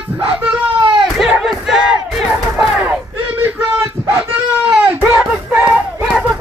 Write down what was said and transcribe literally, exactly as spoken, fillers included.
Have the right! Here to stay, here to fight. Immigrants have the right! Here to stay, here to